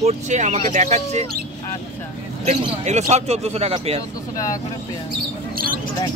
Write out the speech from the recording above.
করছে, আমাকে দেখাচ্ছে। আচ্ছা। দেখুন, এগুলো সব 1400 টাকা পেয়ার। 1400 টাকা করে পেয়ার।